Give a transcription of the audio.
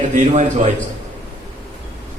തീരുമാനിച്ച് വായിച്ചു.